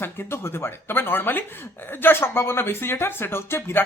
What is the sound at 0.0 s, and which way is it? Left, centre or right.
Speech, left.